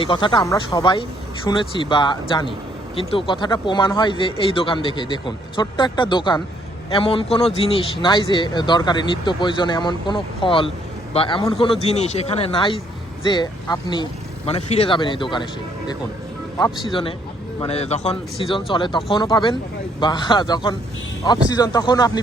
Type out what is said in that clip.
এই কথাটা আমরা সবাই শুনেছি বা জানি, কিন্তু কথাটা প্রমাণ হয় যে এই দোকান দেখে। দেখুন, ছোট্ট একটা দোকান, এমন কোনো জিনিস নাই যে দরকারি নিত্য প্রয়োজনে এমন কোনো ফল বা এমন কোনো জিনিস এখানে নাই যে আপনি মানে ফিরে যাবেন এই দোকানে এসে। দেখুন, অফ সিজনে মানে যখন সিজন চলে তখনও পাবেন, বা যখন অফ সিজন তখনও আপনি।